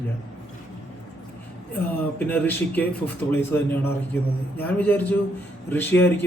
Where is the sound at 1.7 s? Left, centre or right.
Centre.